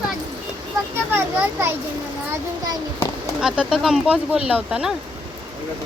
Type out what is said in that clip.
फक्त बर्गर पाहिजे मला, अजून काय नाही पाहिजे. आता तर कंपोज बोलला होता ना.